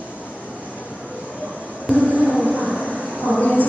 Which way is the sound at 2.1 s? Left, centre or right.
Left.